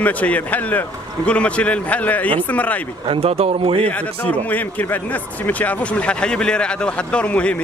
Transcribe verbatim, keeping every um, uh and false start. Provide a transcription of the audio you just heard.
هي بحال نقولوا مثلا بحال هي أحسن من الرايبي، عندها دور مهم في عندها دور مهم. كاين بعض الناس ما تيعرفوش من الحلحيه باللي راه عندها واحد الدور مهم.